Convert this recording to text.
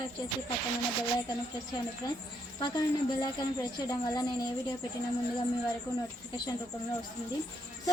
చేసి పక్కన ఉన్న bell icon press చేయండి ఫ్రెండ్స్. పక్కన ఉన్న bell icon press చేయడం వల్ల నేను ఏ వీడియో పెట్టినా ముందుగా మీ వరకు నోటిఫికేషన్ రూపంలో వస్తుంది. సో.